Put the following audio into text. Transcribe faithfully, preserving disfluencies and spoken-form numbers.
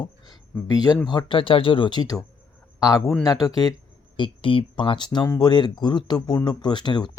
বিজন ভট্টাচার্য রচিত আগুন নাটকের একটি পাঁচ নম্বরের গুরুত্বপূর্ণ প্রশ্নের উত্তর।